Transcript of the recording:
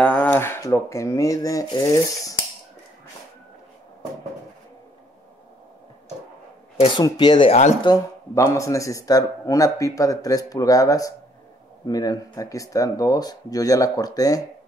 Lo que mide es un pie de alto. Vamos a necesitar una pipa de 3 pulgadas. Miren, aquí están dos. Yo ya la corté.